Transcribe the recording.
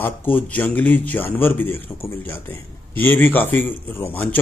आपको जंगली जानवर भी देखने को मिल जाते हैं। ये भी काफी रोमांचक।